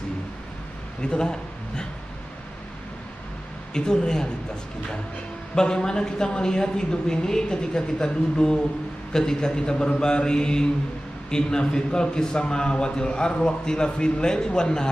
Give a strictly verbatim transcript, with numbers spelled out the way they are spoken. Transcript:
Gitu kan? Nah, itu realitas kita. Bagaimana kita melihat hidup ini ketika kita duduk, ketika kita berbaring. Inna fi khalqis samawati wal ardi waqtilafil laili wan nahar.